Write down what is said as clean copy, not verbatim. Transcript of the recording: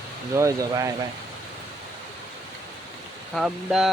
જોઈ જો ભાઈ ભાઈ ખાબડા.